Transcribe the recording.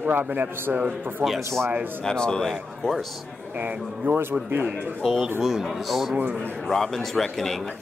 Robin episode, performance-wise. Yes, absolutely, of course. And yours would be? Old Wounds. Old Wounds. Robin's Reckoning.